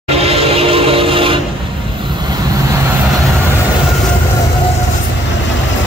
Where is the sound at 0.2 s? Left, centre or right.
Right.